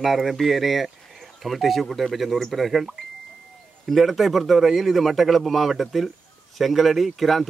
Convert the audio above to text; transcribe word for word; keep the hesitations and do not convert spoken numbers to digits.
நம்பி ஏனைய தமிழ் தேசிய கூட்டமைப்பைச் சேர்ந்த உறுப்பினர்கள், இந்த இடத்தை பொறுத்தவரையில் இது மட்டக்களப்பு மாவட்டத்தில் செங்கலடி கிரான்.